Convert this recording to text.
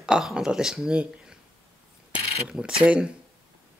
Ach, want dat is niet hoe het moet zijn.